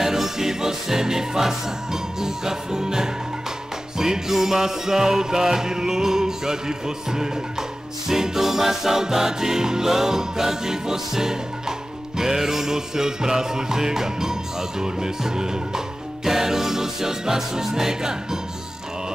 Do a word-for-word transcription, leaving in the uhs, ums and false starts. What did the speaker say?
Quero que você me faça um cafuné. Sinto uma saudade louca de você. Sinto uma saudade louca de você. Quero nos seus braços, nega, adormecer. Quero nos seus braços, nega.